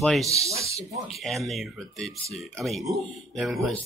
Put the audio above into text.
Replace Candy with Deep Sea. I mean, they replaced.